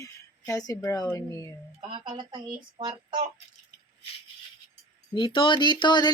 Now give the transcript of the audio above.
Kaya si Brownie. Pakakalat ng is kwarto. Dito, dito.